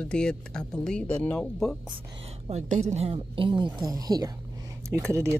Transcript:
Did, I believe, the notebooks. Like, they didn't have anything here. You could have did.